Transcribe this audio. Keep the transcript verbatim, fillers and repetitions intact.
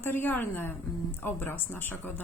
Materialny mm, obraz naszego.